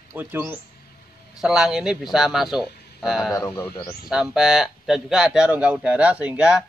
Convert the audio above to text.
ujung selang ini bisa masuk. Dan ada rongga udara juga. Sampai dan juga ada rongga udara sehingga